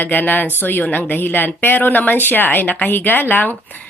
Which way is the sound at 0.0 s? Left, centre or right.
Left.